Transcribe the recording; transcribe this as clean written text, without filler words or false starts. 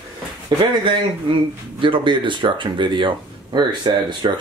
If anything, it'll be a destruction video. Very sad destruction.